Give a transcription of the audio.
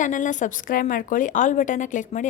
ಚಾನಲ್ನ ಸಬ್ಸ್ಕ್ರೈಬ್ ಮಾಡ್ಕೊಳ್ಳಿ, ಆಲ್ ಬಟನ್ನ ಕ್ಲಿಕ್ ಮಾಡಿ.